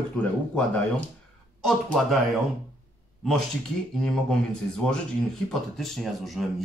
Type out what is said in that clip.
Które układają, odkładają mościki i nie mogą więcej złożyć. I hipotetycznie ja złożyłem